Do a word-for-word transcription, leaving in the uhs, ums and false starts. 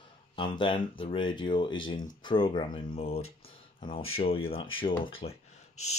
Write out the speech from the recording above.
And then the radio is in programming mode, and I'll show you that shortly.